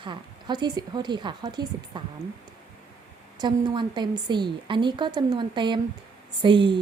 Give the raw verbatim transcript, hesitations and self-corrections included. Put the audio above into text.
ค่ะ ข้อที่สิบโทษทีค่ะ ข้อที่ สิบสาม จำนวนเต็ม สี่ อันนี้ก็จำนวนเต็ม สี่